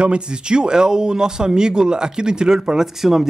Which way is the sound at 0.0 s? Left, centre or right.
Right.